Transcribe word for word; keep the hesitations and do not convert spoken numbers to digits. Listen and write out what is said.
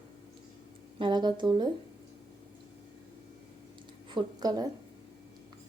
மிளகாத்தூள், food colour.